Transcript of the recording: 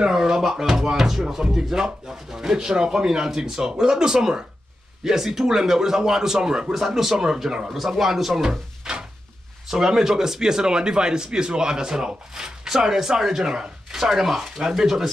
General back down and go and straighten up some things, you know. Make sure I come in and things. So we just do some work. Yes, the tool them there, we just want to do some work. We just do some work, General. We just want to do some work. So we measure up the space now and divide the space we have here now. Sorry, sorry, General. Sorry, Mark. We measure up the